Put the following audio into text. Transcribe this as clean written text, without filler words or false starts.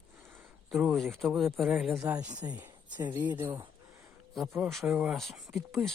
Друзі, хто буде переглядати це відео, запрошую вас, підписуйтесь.